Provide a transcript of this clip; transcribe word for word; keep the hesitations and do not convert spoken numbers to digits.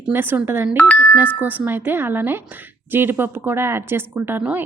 Thickness ఉంటుందండి. Thickness కోసం అయితే అలానే జీడిపప్పు కూడా యాడ్ చేసుకుంటాను.